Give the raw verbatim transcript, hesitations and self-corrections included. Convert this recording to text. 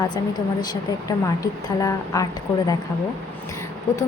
আজ আমি তোমাদের সাথে একটা মাটির থালা আর্ট করে দেখাবো। প্রথম।